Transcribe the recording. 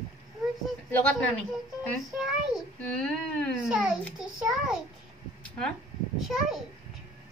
Look at Mommy. Hmm? Shark. Shark. Shark. Huh? Shark.